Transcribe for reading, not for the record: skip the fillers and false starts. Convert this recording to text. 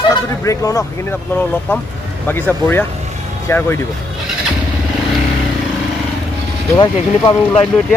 যদি ব্ৰেক লওঁ ন, সেইখিনিত আপোনালোকক লগ পাম। বাকী চব বঢ়িয়া, শ্বেয়াৰ কৰি দিব। তো গাইছ, এইখিনিৰ পৰা আমি ওলাই দিলোঁ এতিয়া।